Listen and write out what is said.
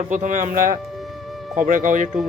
প্রথমে আমরা খবরের কাগজের টুকরো।